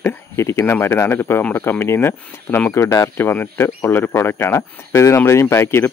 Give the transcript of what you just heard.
ഇരിക്കുന്ന മരുന്നാണ്. ഇതിപ്പോൾ നമ്മുടെ കമ്പനിയിൽ നിന്ന് നമുക്ക് ഡയറക്റ്റ് വന്നിട്ട് ഉള്ളൊരു പ്രോഡക്റ്റാണ്. അപ്പോൾ ഇത് നമ്മളിനി പാക്ക് ചെയ്ത്.